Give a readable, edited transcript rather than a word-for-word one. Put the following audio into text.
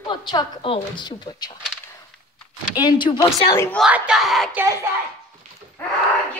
Book Chuck. Oh, it's 2 Book Chuck. And 2 Book Sally. What the heck is that?